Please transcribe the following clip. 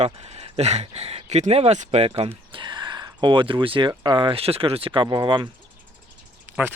Квітнева спека. О, друзі, що скажу цікавого вам.